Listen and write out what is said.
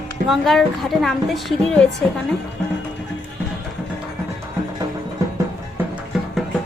গঙ্গার ঘাটে নামতে সিঁড়ি রয়েছে এখানে।